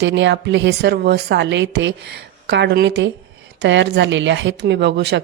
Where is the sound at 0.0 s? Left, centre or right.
Right.